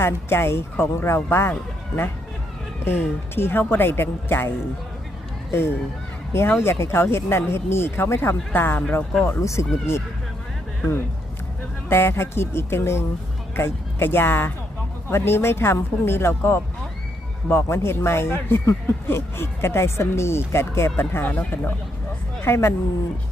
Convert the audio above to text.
านใจของเราบ้างนะ เออที่เฮาบ่ได้ดังใจ เออที่เฮาอยากให้เขาเฮ็ดนั่นเฮ็ดนี่เขาไม่ทำตามเราก็รู้สึกหงุดหงิด แต่ถ้าคิดอีกจังหนึ่งกะยา วันนี้ไม่ทำพรุ่งนี้เราก็บอกมันเฮ็ดใหม่ ก็ได้สำนีการแก้ปัญหาเนาะค่ะเนาะให้มัน